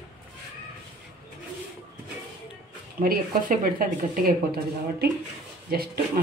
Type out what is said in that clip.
మరి ఎక్కువసేపు పెడితే అది గట్టిగా అయిపోతుంది కాబట్టి జస్ట్.